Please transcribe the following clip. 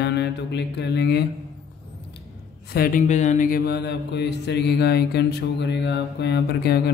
जाना है तो क्लिक कर लेंगे। सेटिंग पे जाने के बाद आपको इस तरीके का आइकन शो करेगा। आपको यहाँ पर क्या करना।